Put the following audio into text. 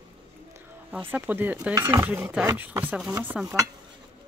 Alors ça, pour dresser une jolie table, je trouve ça vraiment sympa.